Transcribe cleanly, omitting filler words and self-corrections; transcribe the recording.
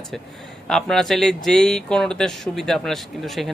আপনারা চাইলে যেই কোনোটাতে সুবিধা আপনারা কিন্তু সেখানে।